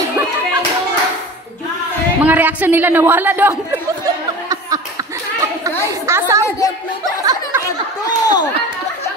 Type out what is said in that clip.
Mga reaction nila nawala daw. Guys, asa ang Pluto? Asa na adto?